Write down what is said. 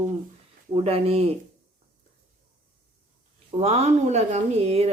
உடனே வானுலகம் ஏற.